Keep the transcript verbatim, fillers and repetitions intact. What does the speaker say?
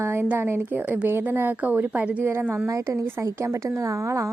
എന്താണ്, എനിക്ക് വേദനയൊക്കെ ഒരു പരിധി വരെ നന്നായിട്ട് എനിക്ക് സഹിക്കാൻ പറ്റുന്ന ആളാണ്.